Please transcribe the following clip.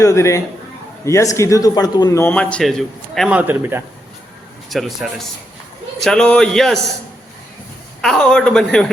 ધીરે. યસ કીધું તું, પણ તું નોમાં જ છે હજુ. એમ આવતર બેટા. ચલો, સરસ. ચલો, યસ, આઉટ બંને.